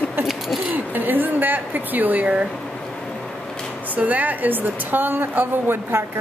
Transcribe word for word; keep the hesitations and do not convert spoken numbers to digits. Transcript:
And isn't that peculiar? So that is the tongue of a woodpecker.